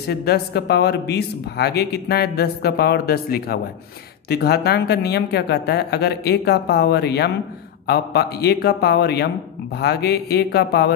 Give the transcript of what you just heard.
जैसे 10 का पावर 20 भागे कितना है, 10 का पावर 10 लिखा हुआ है। तो घातांक का नियम क्या कहता है, अगर a का पावर m, a का पावर m भागे a का पावर।